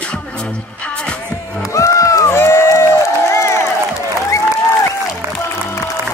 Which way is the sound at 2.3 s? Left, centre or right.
Left.